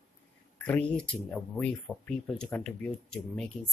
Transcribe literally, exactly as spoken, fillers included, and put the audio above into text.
Creating a way for people to contribute to making.